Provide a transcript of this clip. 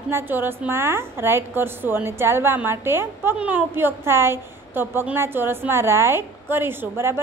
હાથના ચોરસમાં રાઈટ કરશું અને ચાલવા માટે પગનો ઉપયોગ થાય તો પગના ચોરસમાં રાઈટ કરીશું, બરાબર.